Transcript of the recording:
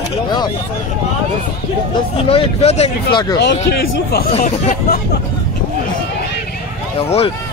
Ja, das ist die neue Querdenkenflagge. Okay, super. Jawohl.